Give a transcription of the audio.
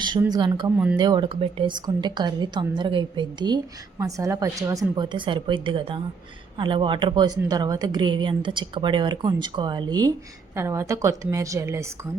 Mushrooms కనుక ముందే ఉడకబెట్టేసుకుంటే curry తొందరగా అయిపోద్ది. మసాలా పచ్చివాసన పోతే సరిపోయిద్ది కదా. అలా వాటర్ పోసిన తర్వాత గ్రేవీ అంతా చిక్కబడే వరకు ఉంచుకోవాలి. తర్వాత కొత్తిమీర జల్లేసుకొని.